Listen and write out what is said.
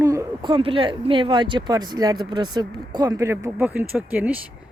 Komple meyve ağacı yaparız ileride burası. Komple bakın çok geniş.